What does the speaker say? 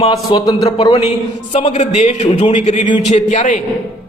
સ્વતંત્ર પર્વની સમગ્ર દેશ ઉજવણી કરી રહ્યું છે, ત્યારે.